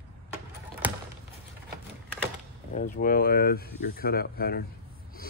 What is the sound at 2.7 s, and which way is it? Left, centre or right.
Speech, left.